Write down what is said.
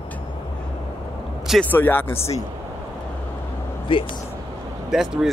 Just so y'all can see this. That's the reason.